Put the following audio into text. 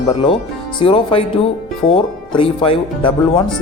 നമ്പറിലോ 05243511.